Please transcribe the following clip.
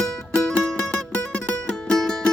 (no speech)